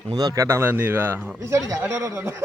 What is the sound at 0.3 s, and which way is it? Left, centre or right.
Speech, right.